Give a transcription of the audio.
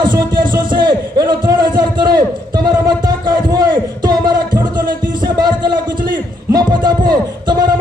1200 1300 છે એનો 3000 કરો. તમારામાં તાકાત હોય તો અમારા ખેડૂતોને દિવસે 12 કલાક વીજળી મફત આપો. તમારા.